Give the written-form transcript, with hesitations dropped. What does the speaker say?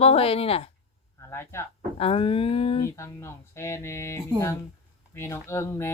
ບໍ່ເຮີ້ຍ ນີ້ນະ? หาหลายเจ้า มีทั้งน้องแซ่แน่ มีทั้งแม่น้องเอิงแน